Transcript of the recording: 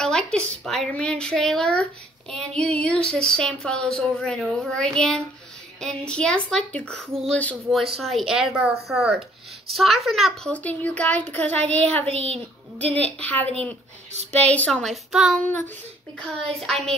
I like the Spider-Man trailer, and you use the same photos over and over again. And he has like the coolest voice I ever heard. Sorry for not posting you guys because I didn't have any space on my phone because I made.